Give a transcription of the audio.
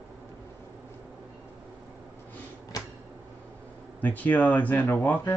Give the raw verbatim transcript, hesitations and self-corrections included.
Nickeil Alexander-Walker.